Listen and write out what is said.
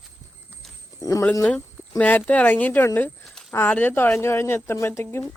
നമ്മളിന്ന് നേരത്തെ ഇറങ്ങിയിട്ടുണ്ട്. ആർജെ തുഴഞ്ഞു തുഴഞ്ഞ് എത്തുമ്പോഴത്തേക്കും.